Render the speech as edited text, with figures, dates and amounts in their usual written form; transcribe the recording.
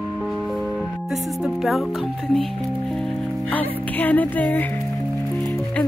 This is the Bell Company of Canada. And